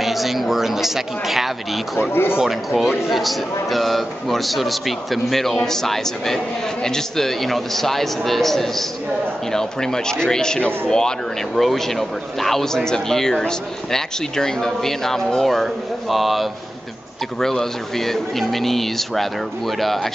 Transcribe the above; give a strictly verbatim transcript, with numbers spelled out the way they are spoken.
Amazing. We're in the second cavity, quote, quote unquote. It's the, so to speak, the middle size of it. And just the, you know, the size of this is, you know, pretty much creation of water and erosion over thousands of years. And actually during the Vietnam War, uh, the, the guerrillas, or Vietnamese rather, would uh, actually